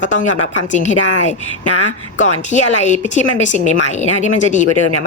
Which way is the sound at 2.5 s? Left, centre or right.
Left.